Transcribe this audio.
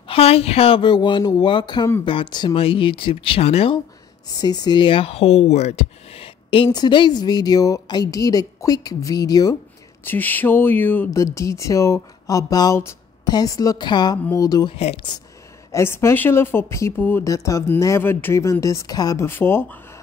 Hi everyone, welcome back to my YouTube channel, Cecilia Howard. In today's video, I did a quick video to show you the detail about Tesla car Model X, especially for people that have never driven this car before.